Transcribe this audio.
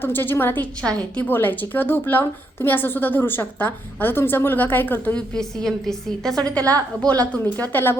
तुमच्या जी मनात इच्छा आहे ती बोलायची किंवा धूप लावून तुम्ही असं सुद्धा धरू शकता. आता तुमचा मुलगा काय करतो, UPSC MPSC, त्यासाठी त्याला बोला तुम्ही किंवा त्याला.